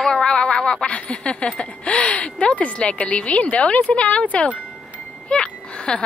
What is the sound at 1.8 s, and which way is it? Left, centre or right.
A woman's voice, left.